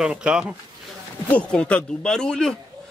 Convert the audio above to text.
No carro por conta do barulho.